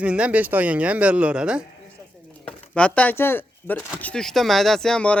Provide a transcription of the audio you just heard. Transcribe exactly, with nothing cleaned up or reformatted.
Mingdan beshta olganga ham berilaveradi. Batta aka, bir ikkita uchta maydasi ham bor.